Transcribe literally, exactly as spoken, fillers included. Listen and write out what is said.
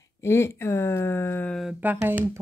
Et euh, pareil pour